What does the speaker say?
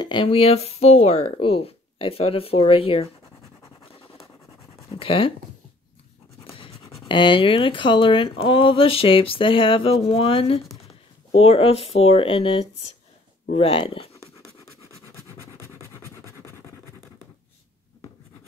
And we have 4. Ooh, I found a 4 right here. Okay. And you're going to color in all the shapes that have a 1 or a 4 in it red.